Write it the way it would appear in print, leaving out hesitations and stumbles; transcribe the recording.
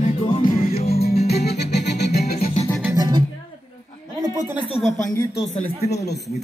Vámonos pues con estos huapanguitos al estilo de los.